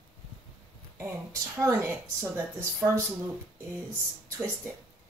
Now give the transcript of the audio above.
And turn it so that this first loop is twisted.